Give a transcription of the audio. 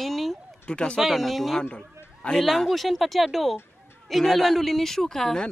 Nini? Tutasota na tuhandle. Nywele yangu ushanipatia do. Hii nywele wewe ndio ulinishuka.